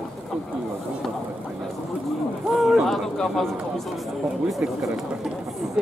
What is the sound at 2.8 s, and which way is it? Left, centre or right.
Speech, centre.